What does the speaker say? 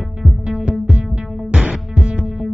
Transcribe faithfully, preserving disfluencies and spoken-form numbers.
(no speech)